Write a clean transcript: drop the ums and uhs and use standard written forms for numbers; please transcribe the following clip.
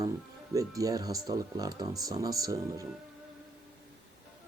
Ve diğer hastalıklardan sana sığınırım.